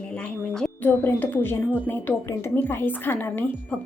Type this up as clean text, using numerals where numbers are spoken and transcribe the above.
आहे. म्हणजे जोपर्यंत पूजन होत नाही तोपर्यंत मी काहीच खाणार नाही, फक्त.